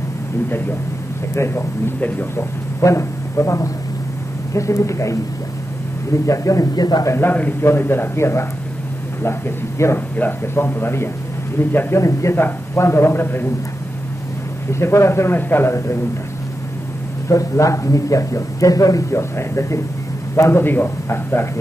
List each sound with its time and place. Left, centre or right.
1.3 s a man's voice: left
2.0 s speech: left
2.3 s speech: left
6.2 s a man's voice: left
7.1 s a man's voice: left
12.0 s a man's voice: left
14.7 s a man's voice: left
17.3 s a man's voice: left